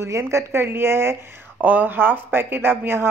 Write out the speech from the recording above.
Julienne cut कर लिया है और हाफ पैकेट अब यहाँ।